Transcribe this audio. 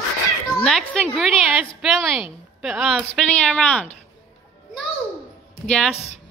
Next ingredient is spinning. Spinning it around. No. Yes.